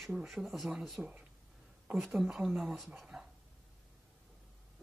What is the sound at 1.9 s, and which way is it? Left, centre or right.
Speech, centre.